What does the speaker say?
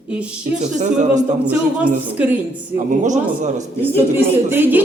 І ще щось І це все зараз ми вам там. Це у Там лежить вас в внизу. Скринці. А ми можемо зараз 150. Ідіть.